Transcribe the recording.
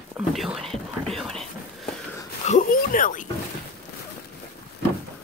I'm doing it. We're doing it. Oh, Nelly.